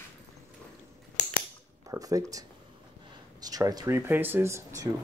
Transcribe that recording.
Perfect. Let's try 3 paces, 2,